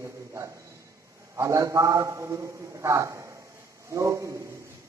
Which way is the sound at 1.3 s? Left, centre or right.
Right.